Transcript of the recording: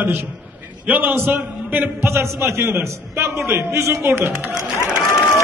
Kardeşim. Yalansa beni pazartesi mahkeme versin. Ben buradayım. Yüzüm burada.